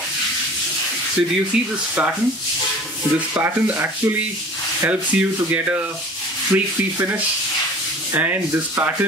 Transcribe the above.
So do you see this pattern? This pattern actually helps you to get a streak-free finish, and this pattern